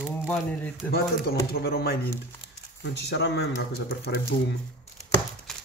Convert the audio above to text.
Un Vanillite. Ma tanto non troverò mai niente. Non ci sarà mai una cosa per fare boom.